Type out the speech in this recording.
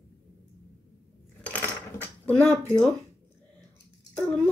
Bu ne yapıyor? Arabanın